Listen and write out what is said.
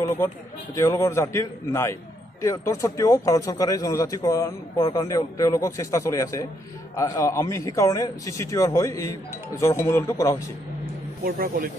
তেওঁলোকৰ জাতিৰ নাই। তাৰ সত্ত্বেও ভাৰত চৰকাৰে জনজাতিকৰণ কৰাৰ কাৰণে তেওঁলোকক চেষ্টা চলাই আছে। আমি সেইকাৰণে CCTR হৈ এই জোৰ সমদলটো কৰা হৈছে। ক'ৰ পৰা ক'লে?